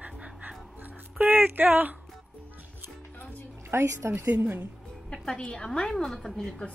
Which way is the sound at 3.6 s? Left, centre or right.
Right.